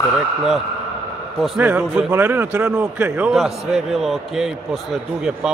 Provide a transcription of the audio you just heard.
Korektna. Posle Ne, fudbaleri na terenu okej. Ovo. Da, sve je bilo okej, posle duge pauze.